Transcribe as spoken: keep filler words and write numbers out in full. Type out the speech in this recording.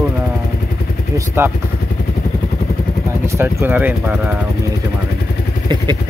Na new stock. Uh, start ko na rin para uminit yung makina.